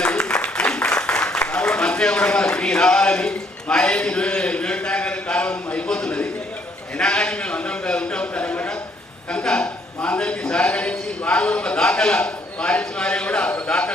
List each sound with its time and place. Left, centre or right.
0.0 s applause: centre
7.0 s a man's voice: centre